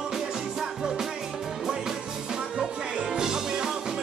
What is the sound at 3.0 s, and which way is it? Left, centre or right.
Music, centre.